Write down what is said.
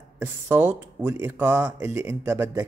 الصوت والإيقاع اللي أنت بدك.